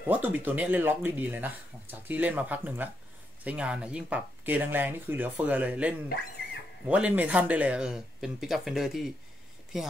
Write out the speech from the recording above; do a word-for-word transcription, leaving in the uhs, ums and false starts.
ผมว่าตัว bridge ตัวนี้เล่นร็อกได้ดีเลยนะ จากที่เล่นมาพักหนึ่งแล้ว ใช้งานนะยิ่งปรับ gain แรงๆ นี่คือเหลือเฟือเลยเล่น ผมว่าเล่นเมทัลได้เลยเออเป็นปิกอัพ Fender ที่ ที่